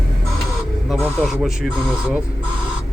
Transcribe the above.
Навантажувач їде назад.